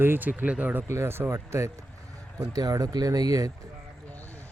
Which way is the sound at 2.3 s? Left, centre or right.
Right.